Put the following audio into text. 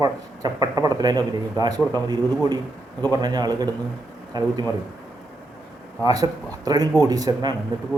ചപ്പട്ട പടത്തിലായാലും അഭിനയിക്കും. കാശ് കൊടുത്താൽ മതി. 20 കോടി എന്നൊക്കെ പറഞ്ഞു കഴിഞ്ഞാൽ ആൾ കിടന്ന് തലകുത്തി മറിയും. കാശ് അത്രയധികം കോടീശ്വരനാണ്. എന്നിട്ട്.